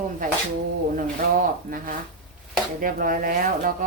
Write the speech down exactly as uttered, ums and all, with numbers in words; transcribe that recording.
มสายชูหนึ่งรอบนะคะเสร็จเรียบร้อยแล้วเราก็